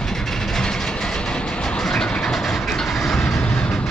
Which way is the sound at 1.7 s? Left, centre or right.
Centre.